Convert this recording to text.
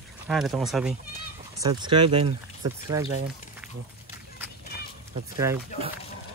Ah, dito ko sabi. Subscribe din. Subscribe din. Subscribe.